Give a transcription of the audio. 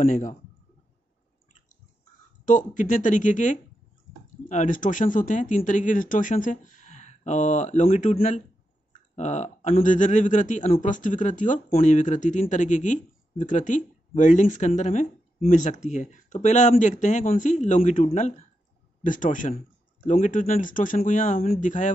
बनेगा। तो कितने तरीके के डिस्टॉर्शंस होते हैं? तीन तरीके के डिस्टॉर्शंस है, लॉन्गिट्यूडनल, अनुदैर्ध्य विकृति, अनुप्रस्थ विकृति और कोणीय विकृति। तीन तरीके की विकृति वेल्डिंग्स के अंदर हमें मिल सकती है। तो पहला हम देखते हैं कौन सी, longitudinal distortion. Longitudinal distortion को यहाँ हमने दिखाया।